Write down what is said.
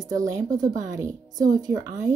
The lamp of the body. So if your eye